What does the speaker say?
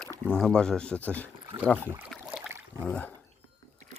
No chyba, że jeszcze coś trafi, ale.